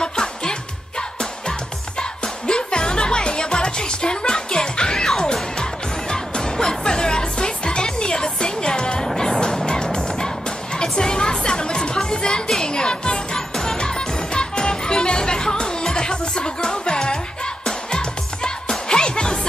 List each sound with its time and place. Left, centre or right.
0.0 s music: centre
2.0 s music: left